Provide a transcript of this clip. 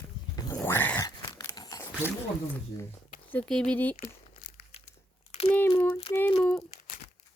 너무 감동이지. Skibidi. 네모 네모.